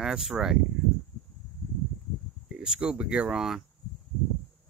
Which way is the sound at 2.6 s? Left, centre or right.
Centre.